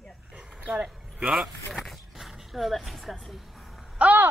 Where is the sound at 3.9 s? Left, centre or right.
Right.